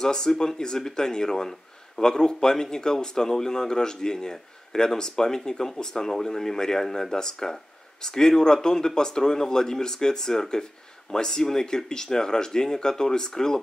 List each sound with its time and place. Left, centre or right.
0.0 s speech: left